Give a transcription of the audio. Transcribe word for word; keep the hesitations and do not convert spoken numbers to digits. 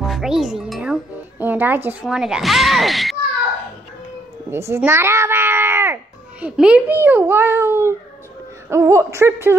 Crazy, you know? And I just wanted to. Ah! This is not over! Maybe a wild a trip to